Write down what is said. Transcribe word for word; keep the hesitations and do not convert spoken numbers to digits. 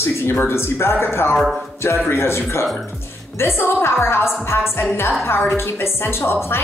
Seeking emergency backup power, Jackery has you covered. This little powerhouse packs enough power to keep essential appliances.